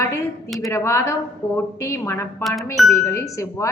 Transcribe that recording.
தீவிரவாதம், போட்டி மனப்பான்மை இவைகளில் செவ்வாய்.